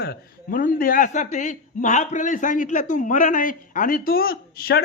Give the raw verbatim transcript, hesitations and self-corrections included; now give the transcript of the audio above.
म्हणून देहासाठी महाप्रलय सांगितलं, तू मरण आहे आणि तू षड.